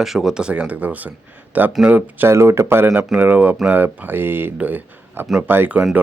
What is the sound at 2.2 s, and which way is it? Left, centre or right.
Speech, right.